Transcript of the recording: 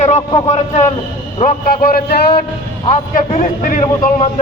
রক্ষা করেছেন। আজকে ফিলিস্তিনের মুসলমানদের।